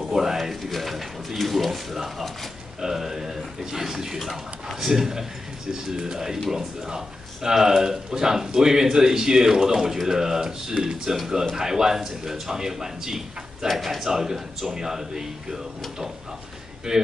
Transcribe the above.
过来，这个我是义不容辞了哈，而且也是学长嘛，是，就是义不容辞哈。那我想国研院这一系列的活动，我觉得是整个台湾整个创业环境在改造一个很重要的一个活动啊，因为。